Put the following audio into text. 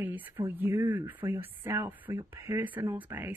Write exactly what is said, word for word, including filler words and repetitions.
For you, for yourself, for your personal space.